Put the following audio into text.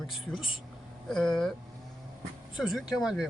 İstiyoruz. Sözü Kemal Bey'e.